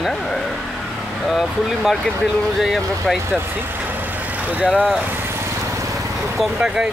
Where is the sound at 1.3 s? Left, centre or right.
Centre.